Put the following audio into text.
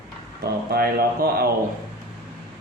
ต่อไปเราก็เอา